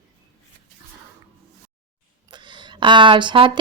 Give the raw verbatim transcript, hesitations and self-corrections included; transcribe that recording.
আর সাথে।